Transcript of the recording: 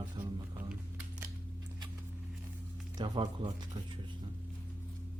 Çıkartalım bakalım. İlk defa kulaklık açıyorsun.